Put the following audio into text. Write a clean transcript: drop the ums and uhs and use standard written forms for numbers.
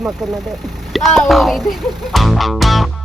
വെക്കുന്നത്. ആ, ഓ, ഇത്.